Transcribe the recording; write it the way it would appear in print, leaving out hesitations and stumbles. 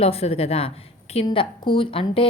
వస్తుంది కదా, కింద అంటే.